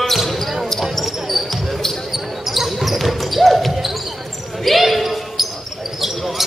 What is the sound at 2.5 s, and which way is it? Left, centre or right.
Basketball bounce, centre.